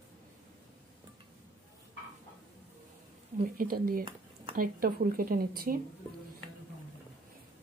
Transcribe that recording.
আমি এটা দিয়ে আরেকটা ফুল কেটে নিচ্ছি।